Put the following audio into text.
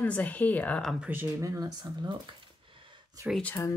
Are here, I'm presuming. Let's have a look. 3 10s.